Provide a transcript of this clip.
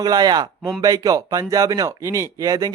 ടീമുകളായ മുംബൈക്കോ പഞ്ചാബിനോ ഇനി ഏതെങ്കിലും